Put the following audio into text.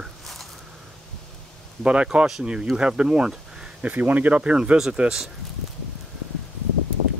But I caution you, you have been warned. If you want to get up here and visit this,